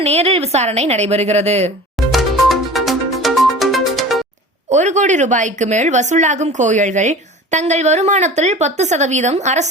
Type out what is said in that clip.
நேரில் விசாரணை நடைபெறுகிறது. 1 கோடி ரூபாய்க்கு மேல் வசூலாகும் கோயில்கள் தங்கள் வருமானத்தில் 10% அரசு.